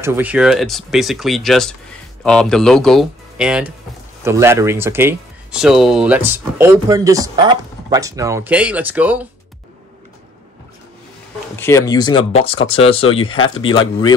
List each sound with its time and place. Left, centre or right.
0.0 s speech: centre
11.5 s speech: centre